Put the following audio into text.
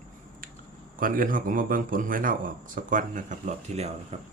ก่อนอื่นเราก็มาเบิ่งผลหวยลาวออกสะก่อนนะครับรอบที่แล้วนะครับ